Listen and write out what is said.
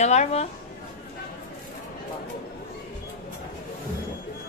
Var mı?